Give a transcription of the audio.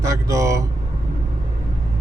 Tak do.